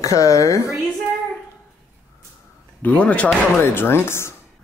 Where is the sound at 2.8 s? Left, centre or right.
Left.